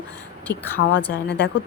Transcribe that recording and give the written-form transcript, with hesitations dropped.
ঠিক খাওয়া যায় না। দেখো।